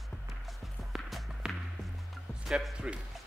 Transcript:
Step 3.